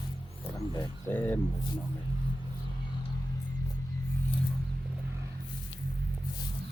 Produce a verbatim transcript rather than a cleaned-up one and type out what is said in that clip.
กำลังแบกเต็มเลยพี่น้องเลย